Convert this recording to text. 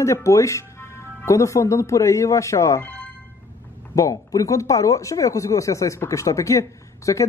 Depois, quando eu for andando por aí, eu vou achar, ó. Bom, por enquanto parou. Deixa eu ver, eu consigo acessar esse Pokéstop aqui. Isso aqui é